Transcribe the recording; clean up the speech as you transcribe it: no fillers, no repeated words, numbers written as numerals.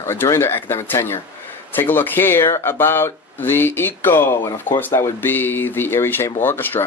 Or during their academic tenure. Take a look here about the ECO, and of course that would be the Erie Chamber Orchestra.